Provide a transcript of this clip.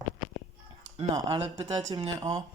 No, ale pytacie mnie o